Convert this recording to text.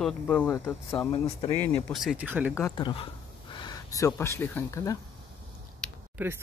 Тот был этот самый настроение после этих аллигаторов. Все, пошли, Ханька, да?